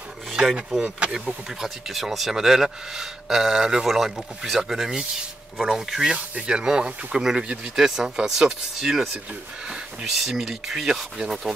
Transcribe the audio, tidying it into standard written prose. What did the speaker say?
Via une pompe est beaucoup plus pratique que sur l'ancien modèle. Le volant est beaucoup plus ergonomique, volant en cuir également, hein, tout comme le levier de vitesse, hein, enfin soft steel, c'est du simili cuir bien entendu.